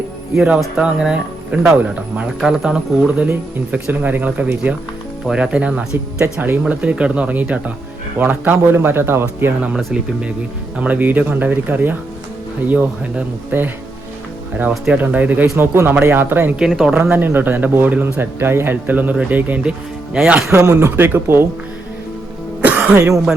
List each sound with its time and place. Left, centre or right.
0.6 s speech: centre
2.4 s a man's voice: centre; by 9.7 s right
9.7 s a man's voice: centre
14.9 s a man's voice: right
16.6 s speech: centre
16.9 s a man's voice: right
20.5 s speech: right
22.6 s cough: centre